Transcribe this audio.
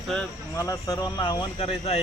Sir, मला सर्वांना आवाहन करायचं आहे.